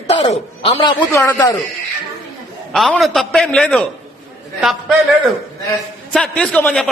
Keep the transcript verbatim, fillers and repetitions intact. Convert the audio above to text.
తిడతారు, అమరా బూతులు అడతారు. అవును, తప్పేం లేదు, తప్పే లేదు సార్. తీసుకోమని చెప్పండి.